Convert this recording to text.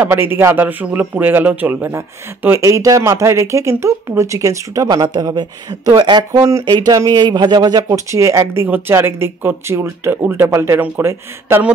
আবার এইদিকে আদা রসুনগুলো পুড়ে গেলেও চলবে না। তো এইটা মাথায় রেখে কিন্তু পুরো চিকেন স্টুটা বানাতে হবে। তো এখন এইটা আমি এই ভাজা ভাজা করছি, একদিক হচ্ছে আরেক দিক করছি, উল্টে পাল্টে এরকম করে। তার মধ্যে।